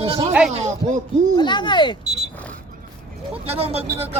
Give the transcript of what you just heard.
Ay! For two. Wala nga eh. Ba't ganun, magbilang ka?